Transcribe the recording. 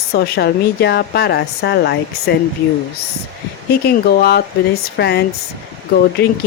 Social media para sa likes and views. He can go out with his friends, go drinking.